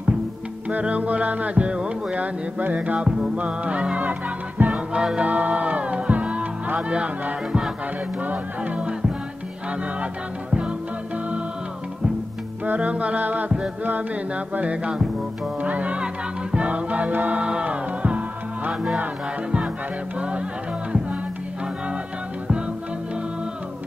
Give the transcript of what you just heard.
Merongolana jehumbu yani kwele kapuma. Ngolo. Abiangar makale botolo. Ana. Merongola wasesi wa mina kwele kankoko. Ngolo. Abiangar makale botolo. Ana.